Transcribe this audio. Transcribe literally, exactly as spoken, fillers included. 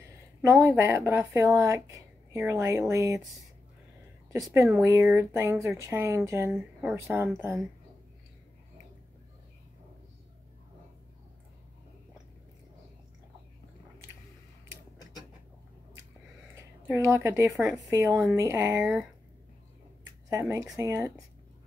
Not only that, but I feel like here lately it's just been weird. Things are changing or something. There's like a different feel in the air. Does that make sense?